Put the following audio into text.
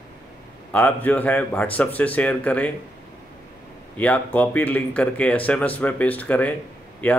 आप जो है व्हाट्सएप से शेयर करें या कॉपी लिंक करके SMS में पेस्ट करें या।